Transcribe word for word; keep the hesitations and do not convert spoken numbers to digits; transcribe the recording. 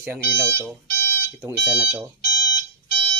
Siyang ilaw to. Itong isa na to.